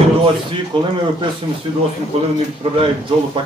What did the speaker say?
Свідоцтві, коли ми виписуємо свідоцтво, коли вони відправляють бджолу.